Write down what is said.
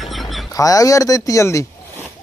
खाया भी यार तो इतनी जल्दी।